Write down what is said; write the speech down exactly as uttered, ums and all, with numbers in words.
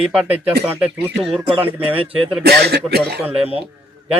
ఈ పట్ట ఇచ్చేస్తామంటే చూస్తూ ఊరుకోవడానికి మేమే చేతులు గాజులు కూడా తొడుక్కోలేము. కానీ.